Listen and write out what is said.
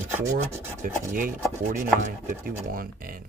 4, 58, 49, 51, and